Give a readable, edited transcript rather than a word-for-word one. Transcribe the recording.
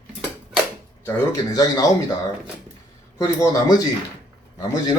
자, 이렇게 내장이 나옵니다. 그리고 나머지는.